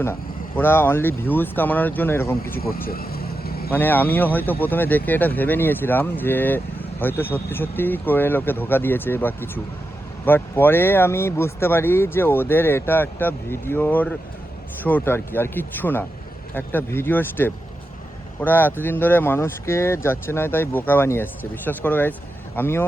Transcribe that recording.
না, ওরা only views কামানোর জন্য এরকম কিছু করছে। মানে আমিও হয়তো প্রথমে দেখে এটা ভেবে নিয়েছিলাম যে হয়তো সত্যি সত্যি কোয়েল ওকে ধোকা দিয়েছে বা কিছু, বাট পরে আমি বুঝতে পারি যে ওদের এটা একটা ভিডিওর শোট আর কি, আর কিচ্ছু না, একটা ভিডিও স্টেপ। ওরা এতদিন ধরে মানুষকে যাচ্ছে না তাই বোকা বানিয়ে এসছে, বিশ্বাস করো গাইজ। আমিও।